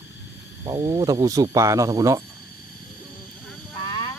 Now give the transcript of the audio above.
โอ้ทางผู้สูบปลาเนาะทางผู้เนาะ ปลา